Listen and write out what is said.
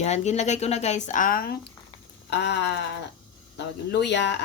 Yan, ginlagay ko na guys ang tawag yung luya.